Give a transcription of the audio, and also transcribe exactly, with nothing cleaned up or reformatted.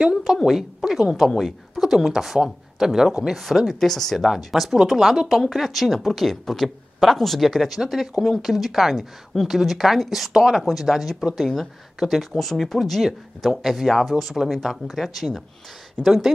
Eu não tomo whey. Por que que eu não tomo whey? Porque eu tenho muita fome. Então é melhor eu comer frango e ter saciedade. Mas por outro lado eu tomo creatina. Por quê? Porque para conseguir a creatina eu teria que comer um quilo de carne. Um quilo de carne estoura a quantidade de proteína que eu tenho que consumir por dia. Então é viável eu suplementar com creatina. Então entenda